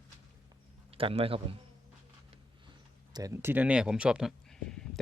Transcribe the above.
กันไว้ครับผม แต่ที่แน่ๆผมชอบนะ